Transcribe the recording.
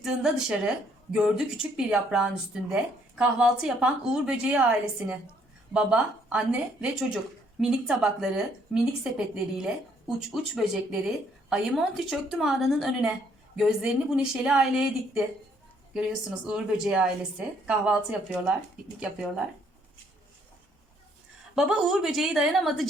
Çıktığında dışarı gördü küçük bir yaprağın üstünde kahvaltı yapan Uğur Böceği ailesini. Baba, anne ve çocuk minik tabakları, minik sepetleriyle uç uç böcekleri Ayı Monti çöktü mağaranın önüne. Gözlerini bu neşeli aileye dikti. Görüyorsunuz Uğur Böceği ailesi kahvaltı yapıyorlar, piknik yapıyorlar. Baba Uğur Böceği dayanamadı.